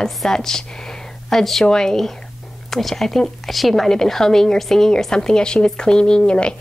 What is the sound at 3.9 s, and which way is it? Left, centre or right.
Speech, centre.